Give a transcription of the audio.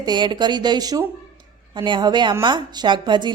તે એડ કરી દઈશું અને હવે આમાં શાકભાજી.